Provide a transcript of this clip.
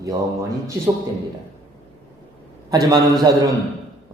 영원히 지속됩니다. 하지만 은사들은